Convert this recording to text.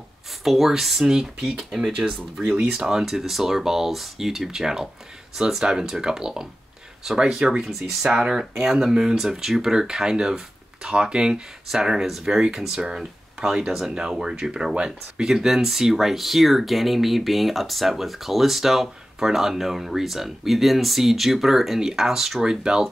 Four sneak peek images released onto the Solarballs YouTube channel. So let's dive into a couple of them. So right here we can see Saturn and the moons of Jupiter kind of talking. Saturn is very concerned, probably doesn't know where Jupiter went. We can then see right here Ganymede being upset with Callisto for an unknown reason. We then see Jupiter in the asteroid belt.